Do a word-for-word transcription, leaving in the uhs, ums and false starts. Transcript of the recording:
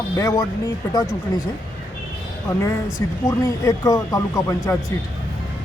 બે વોર્ડની પેટા ચૂંટણી છે અને સિદ્ધપુરની એક તાલુકા પંચાયત સીટ.